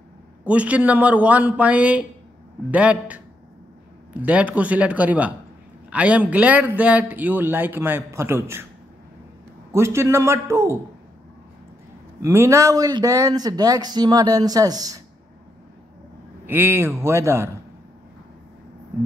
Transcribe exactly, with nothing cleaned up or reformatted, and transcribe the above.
Question number one ପାଇଁ that, ଦ୍ୟାଟ୍କୁ select କରିବା। I am glad that you like my photos. Question number two, Meena will dance dash Seema dances. A, whether.